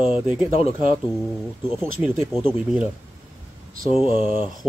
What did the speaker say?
They get down the car to approach me to take photo with me lah. So.